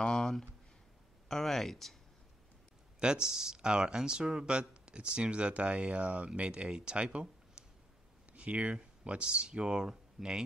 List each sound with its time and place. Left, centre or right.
0.0 s a sound: centre
1.3 s speech: centre
3.0 s speech: centre